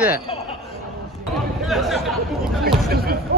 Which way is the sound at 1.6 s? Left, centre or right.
Centre.